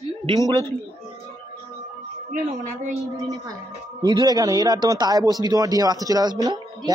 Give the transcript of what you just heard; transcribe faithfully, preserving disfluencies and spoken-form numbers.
ডিমগুলো তুলে নেবো না, তো ইঁদুরে পালাবে। ইঁদুরে কেন? এরা তোমার তাই বসলি তোমার ডিম বাচ্চা চলে আসবে না?